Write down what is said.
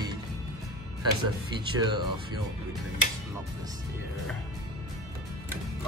Has a feature of, you know, wait, let me just lock this here.